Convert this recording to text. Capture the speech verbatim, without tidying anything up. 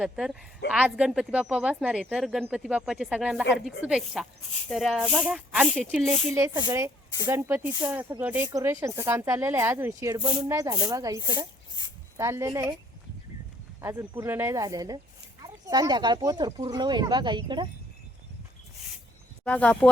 तर आज गणपती बाप्पा बसणार आहे, तर गणपती बाप्पाचे सगळ्यांना हार्दिक शुभेच्छा. तर अं, बघा आमचे चिल्ले पिल्ले सगळे गणपतीचं सगळं डेकोरेशनचं काम चाललेलं आहे. अजून शेड बनून नाही झालं. बघा इकडं चाललेलं आहे, अजून पूर्ण नाही झालेलं. संध्याकाळ पोथर पूर्ण होईल. बघा इकडं बघा.